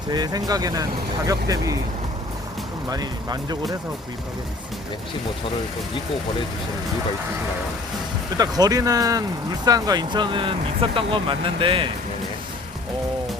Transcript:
제 생각에는 가격 대비 좀 많이 만족을 해서 구입하게 됐습니다. 네, 혹시 뭐 저를 좀 믿고 거래해 주시는 이유가 있으신가요? 일단 거리는 울산과 인천은 있었던 건 맞는데 네네.